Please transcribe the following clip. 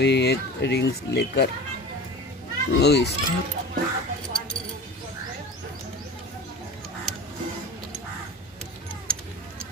एक रिंग्स लेकर इसका।